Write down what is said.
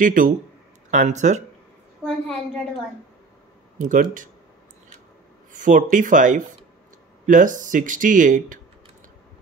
2, answer? 101. Good. 45 plus 68.